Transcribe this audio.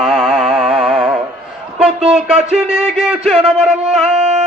কত কাছে নিয়ে গিয়েছেন আমার আল্লাহ।